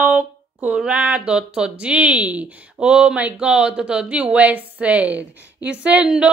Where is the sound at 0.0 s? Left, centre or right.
Right.